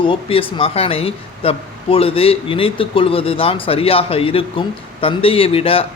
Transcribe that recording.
OPS மகனை தற்பொழுது இணைத்து கொள்வதுதான் சரியாக இருக்கும். தந்தையை விட.